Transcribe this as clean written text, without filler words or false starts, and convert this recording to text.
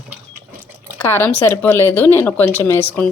కారం సరిపోలేదు, నేను కొంచెం వేసుకుంటాను.